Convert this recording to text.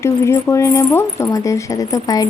একটু ভিডিও করে নেব, তোমাদের সাথে তো পায়ের।